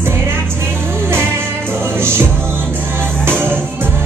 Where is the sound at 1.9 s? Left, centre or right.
Right.